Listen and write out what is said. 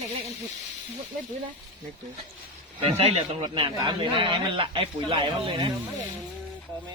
เล็กๆไม่ปื้อนะ ไม่ปุ๋ยแต่ใช่เหลือต้องรดน้ำตามเลยนะให้มันละไอ้ปุ๋ยไหลมันเลยนะ